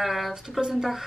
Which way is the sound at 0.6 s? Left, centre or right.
Right.